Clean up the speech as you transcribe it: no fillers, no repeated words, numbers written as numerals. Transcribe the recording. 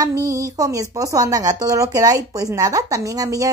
Mi hijo, mi esposo andan a todo lo que da y pues nada, también a mí ya